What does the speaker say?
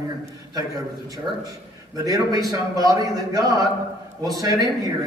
Here and take over the church. But it'll be somebody that God will set in here.